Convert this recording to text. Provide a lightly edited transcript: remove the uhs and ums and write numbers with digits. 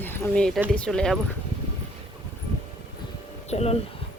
আমি এটা দিয়ে চলে যাব। চলুন।